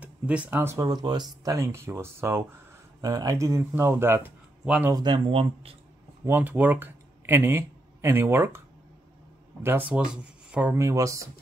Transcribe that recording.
This answer what was telling you. So I didn't know that one of them won't work any work. That was for me was.